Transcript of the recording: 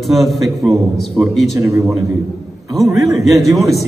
Perfect roles for each and every one of you. Oh, really? Yeah, do you want to see?